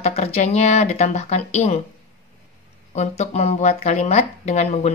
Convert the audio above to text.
Kata kerjanya ditambahkan ing untuk membuat kalimat dengan menggunakan.